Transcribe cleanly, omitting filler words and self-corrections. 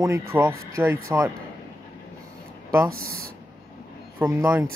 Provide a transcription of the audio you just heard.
Thornycroft J-type bus from